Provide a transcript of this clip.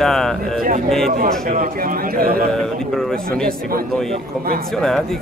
Di medici liberi professionisti con noi convenzionati.